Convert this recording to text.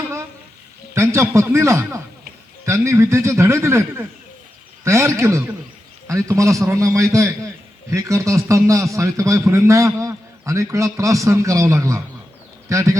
त्यांच्या पत्नीला त्यांनी विद्येचे धडे दिले, तयार केलं. आणि तुम्हाला सर्वांना माहीत आहे, हे करत असताना सावित्रीबाई फुलेंना अनेक वेळा त्रास सहन करावा लागला त्या ठिकाणी.